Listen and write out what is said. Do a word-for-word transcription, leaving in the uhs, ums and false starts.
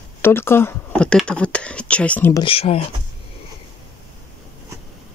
Только вот эта вот часть небольшая.